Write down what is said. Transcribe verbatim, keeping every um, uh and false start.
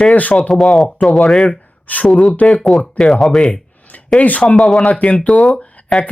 শেষ অথবা অক্টোবরের শুরুতে করতে হবে। এই সম্ভাবনা কিন্তু।